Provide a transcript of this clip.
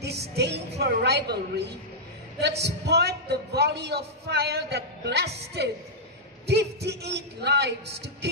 Disdain for rivalry that sparked the volley of fire that blasted 58 lives to